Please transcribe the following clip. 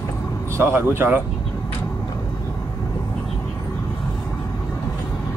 烧海螺家了。